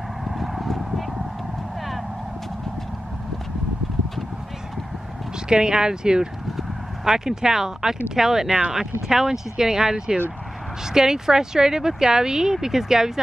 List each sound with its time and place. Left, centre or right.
0.2 s clip-clop: centre
0.7 s honk: centre
5.5 s speech: centre
8.5 s speech: right
8.7 s speech: centre